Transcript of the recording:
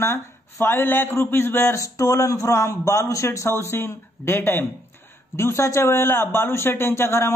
₹5 lakh were stolen from Balu Sheth's house in day time. दिवसाच्या वेळेला बालूशेठ यांच्या घरामध्ये.